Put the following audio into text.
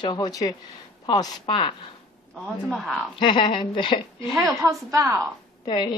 时候去泡 SPA。哦，这么好。对。你还有泡 SPA 哦？对。